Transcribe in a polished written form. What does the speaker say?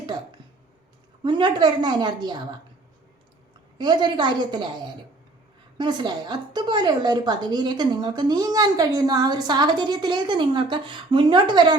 മുന്നോട്ട് വരുന്ന എനർജി ആവാം ഏതൊരു കാര്യത്തിലായാലും. മനസ്സിലായോ? അതുപോലെയുള്ള ഒരു പദവിയിലേക്ക് നിങ്ങൾക്ക് നീങ്ങാൻ കഴിയുന്നു. ആ ഒരു സാഹചര്യത്തിലേക്ക് നിങ്ങൾക്ക് മുന്നോട്ട് വരാൻ.